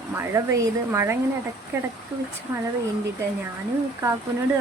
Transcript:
മഴ പെയ്ത്, മഴ ഇങ്ങനെ ഇടയ്ക്കിടയ്ക്ക് വെച്ച് മഴ പെയ്യണ്ടിട്ട് ഞാൻ കാക്കുനോട്.